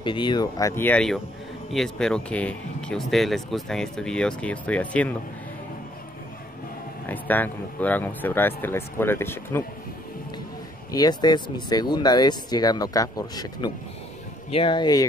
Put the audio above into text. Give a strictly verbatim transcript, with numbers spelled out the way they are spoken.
Pedido a diario y espero que, que a ustedes les gustan estos videos que yo estoy haciendo. Ahí están, como podrán observar, esta es la escuela de Xecnub. Y esta es mi segunda vez llegando acá por Xecnub. Ya he llegado.